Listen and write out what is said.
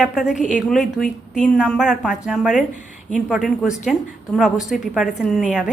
Chapter থেকে এগুলোই 2, 3 number আর 5 নাম্বারের ইম্পর্টেন্ট কোশ্চেন, তোমরা অবশ্যই প্রিপারেশন নিয়ে যাবে।